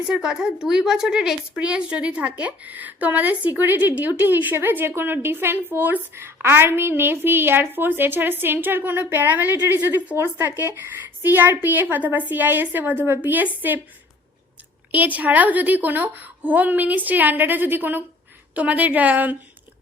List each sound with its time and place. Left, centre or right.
0.1 s a woman's voice: centre; by 13.8 s right
14.9 s a woman's voice: right